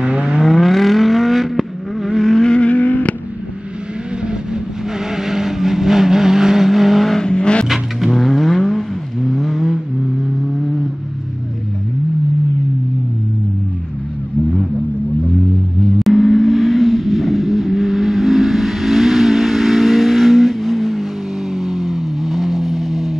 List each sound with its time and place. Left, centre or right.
0.0 s vehicle: right
0.4 s vehicle: centre
2.4 s vehicle: left
2.7 s vehicle: left
5.1 s vehicle: centre
7.2 s vehicle: left
7.6 s vehicle: centre
15.8 s vehicle: centre